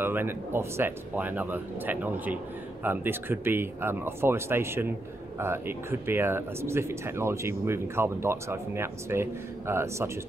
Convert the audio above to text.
Are then offset by another technology. This could be afforestation, it could be a specific technology removing carbon dioxide from the atmosphere, such as